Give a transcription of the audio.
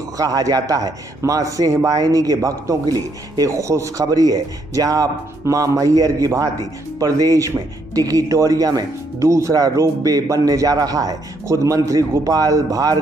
कहा जाता है। मां सिंहवाहिनी के भक्तों के लिए एक खुशखबरी है, जहां मां मैहर की भांति प्रदेश में टिकीटोरिया में दूसरा रोपवे बनने जा रहा है। खुद मंत्री गोपाल।